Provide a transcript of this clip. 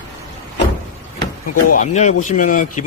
그리고 앞열 보시면은 기본.